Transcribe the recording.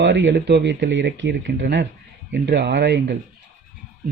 எழுத்தோவியத்தில் இறக்கியிருக்கின்றனர் என்று ஆராயுங்கள்.